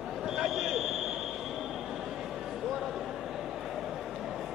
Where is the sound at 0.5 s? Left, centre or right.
Centre.